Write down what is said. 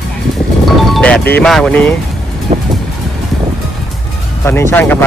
แดดดีมากวันนี้ ตอนนี้ช่างกำลัง